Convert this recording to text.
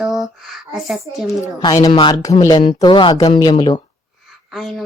అసత్యములు. ఆయన మార్గములెంతో అగమ్యములు. ఆయన.